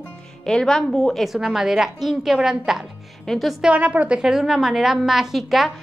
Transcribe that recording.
El bambú es una madera inquebrantable. Entonces te van a proteger de una manera mágica.